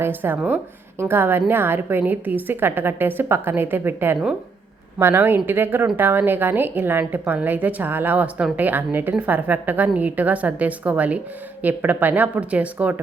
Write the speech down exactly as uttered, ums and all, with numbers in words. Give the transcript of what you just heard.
వేసాము. ఇంకా అవన్నీ ఆరిపోయినాయి, తీసి కట్టకట్టేసి పక్కనైతే పెట్టాను. మనం ఇంటి దగ్గర ఉంటామనే కానీ ఇలాంటి పనులు అయితే చాలా వస్తుంటాయి. అన్నిటిని పర్ఫెక్ట్గా నీట్గా సర్దేసుకోవాలి. ఎప్పుడు పని అప్పుడు చేసుకోవటం.